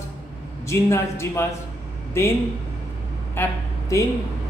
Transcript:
Jinnah's demise, then.